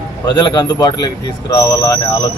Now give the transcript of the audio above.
ప్రజలకు అందుబాటులోకి తీసుకురావాలా అనే ఆలోచన.